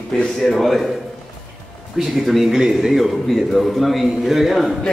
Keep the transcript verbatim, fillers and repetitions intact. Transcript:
Il pensiero qual è? Qui c'è scritto in inglese, io qui è tradotto in italiano.